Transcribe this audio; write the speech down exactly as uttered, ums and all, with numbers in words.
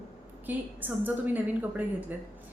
की समजा तुम्ही नवीन कपडे घेतलेत.